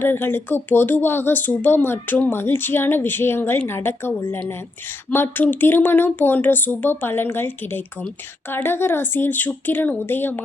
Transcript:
பொதுவாக சுப மற்றும் மகிழ்ச்சியான விஷயங்கள் நடக்க உள்ளன மற்றும் திருமணம் போன்ற சுப பலன்கள் கிடைக்கும். கடக ராசியில் சுக்கிரன் உதயமாக.